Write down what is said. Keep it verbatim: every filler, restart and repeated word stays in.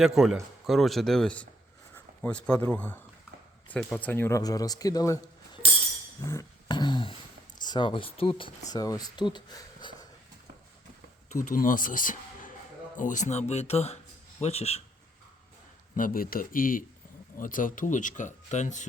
Я Коля, коротше, дивись. Ось подруга. Цей пацанюра вже розкидали. Це ось тут, це ось тут. Тут у нас ось ось набито. Бачиш? Набито. І оця втулочка танцює.